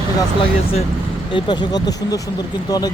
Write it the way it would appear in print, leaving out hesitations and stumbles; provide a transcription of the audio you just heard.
গাছ লাগিয়েছে, এই পাশে কত সুন্দর সুন্দর কিন্তু অনেক।